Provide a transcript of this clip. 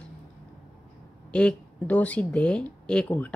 एक दो सीधे एक उल्टा।